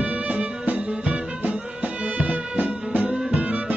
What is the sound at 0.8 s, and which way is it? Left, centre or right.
Music, right.